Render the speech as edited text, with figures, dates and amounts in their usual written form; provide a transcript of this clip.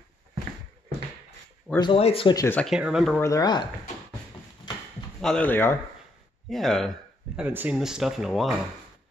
Where's the light switches? I can't remember where they're at. Oh, there they are. Yeah, haven't seen this stuff in a while.